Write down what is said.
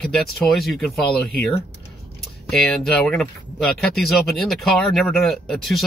Cadets Toys, you can follow here. And we're going to cut these open in the car. Never done a